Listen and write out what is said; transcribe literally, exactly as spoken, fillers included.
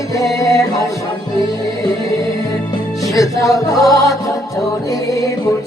하셨네. 십자가 천천히.